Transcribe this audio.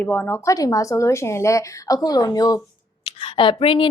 ပေါ့နော်။ခွက်တွေမှာဆိုလို့ရှိရင်လည်းအခုလိုမျိုးprinting။